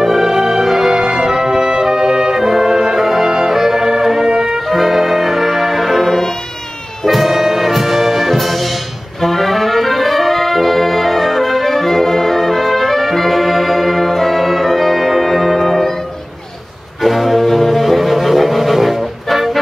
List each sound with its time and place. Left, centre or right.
0.0 s music: centre
0.9 s music: right
2.3 s brass instrument: centre
4.6 s music: centre
7.1 s music: centre
17.0 s music: centre